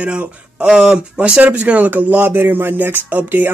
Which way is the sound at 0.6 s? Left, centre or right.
Centre.